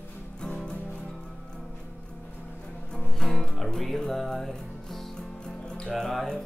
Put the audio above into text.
I realize that I have.